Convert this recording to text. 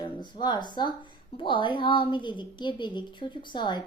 Varsa bu ay hamilelik, gebelik, çocuk sahibi.